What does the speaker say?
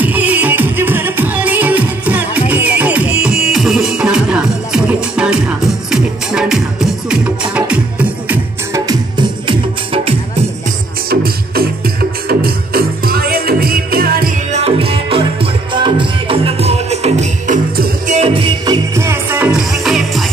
पायल भी प्यारी लागे और कुर्ता भी अनमोल कटी, झुमके भी दिखे से महंगे।